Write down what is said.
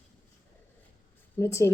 നമ്മൾ ചെവി.